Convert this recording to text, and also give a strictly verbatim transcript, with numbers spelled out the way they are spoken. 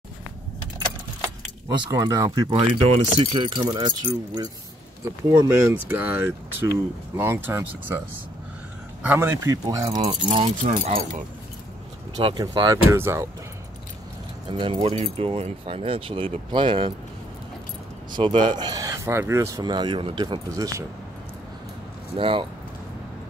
What's going down, people? How you doing? It's C K coming at you with the Poor Man's Guide to Long-Term Success. How many people have a long-term outlook? I'm talking five years out. And then what are you doing financially to plan so that five years from now you're in a different position? Now,